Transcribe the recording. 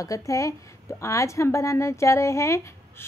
स्वागत है। तो आज हम बनाना चाह रहे हैं।